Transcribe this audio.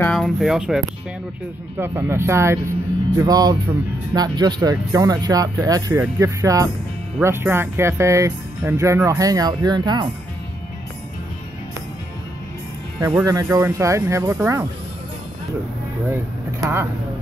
Town. They also have sandwiches and stuff on the side. It's evolved from not just a donut shop to actually a gift shop, restaurant, cafe, and general hangout here in town. And we're going to go inside and have a look around. This is great. Pecan.